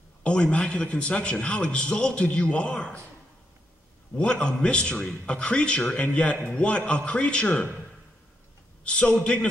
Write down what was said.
Oh, Immaculate Conception, how exalted you are. What a mystery, a creature, and yet what a creature. So dignified.